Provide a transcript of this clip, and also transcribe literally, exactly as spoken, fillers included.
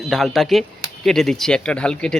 ঢালটাকে কেটে দিচ্ছি, একটা ঢাল কেটে।